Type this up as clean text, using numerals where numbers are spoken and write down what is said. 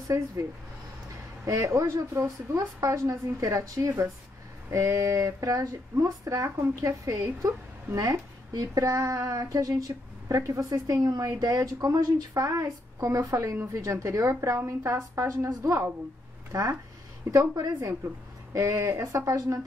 Vocês verem. Hoje eu trouxe duas páginas interativas para mostrar como que é feito, né? E para que vocês tenham uma ideia de como a gente faz, como eu falei no vídeo anterior, para aumentar as páginas do álbum, tá? Então, por exemplo, essa página